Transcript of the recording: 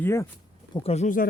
Є, покажу зараз.